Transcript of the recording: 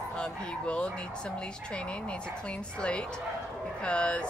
He will need some leash training, needs a clean slate because